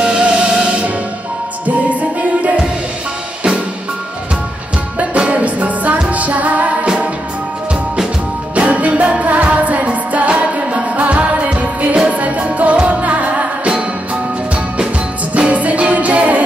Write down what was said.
Today's a new day, but there is no sunshine. Nothing but clouds and it's dark in my heart and it feels like a cold night. Today's a new day.